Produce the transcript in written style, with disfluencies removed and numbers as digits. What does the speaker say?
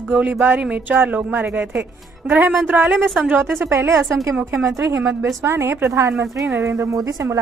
गोलीबारी में 4 लोग मारे गए थे। गृह मंत्रालय में समझौते से पहले असम के मुख्यमंत्री हिमंत बिस्वा ने प्रधानमंत्री नरेंद्र मोदी से।